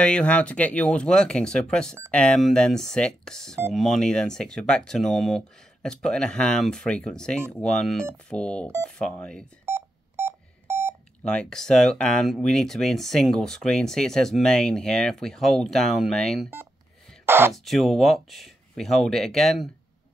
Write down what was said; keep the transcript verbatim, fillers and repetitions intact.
Show you how to get yours working. So press M then six, or Moni then six, you're back to normal. Let's put in a ham frequency, one four five, like so, and we need to be in single screen. See, it says main here. If we hold down main, that's dual watch. If we hold it again,